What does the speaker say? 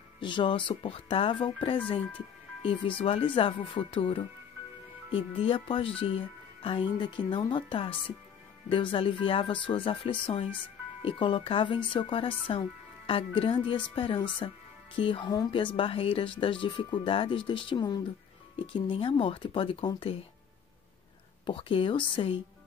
Jó suportava o presente e visualizava o futuro. E dia após dia, ainda que não notasse, Deus aliviava suas aflições e colocava em seu coração a grande esperança que irrompe as barreiras das dificuldades deste mundo e que nem a morte pode conter. Porque eu sei